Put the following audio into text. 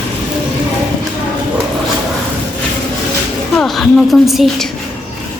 নতুন সিট।